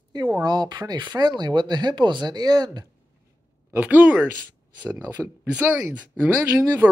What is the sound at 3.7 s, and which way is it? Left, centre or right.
Speech, right.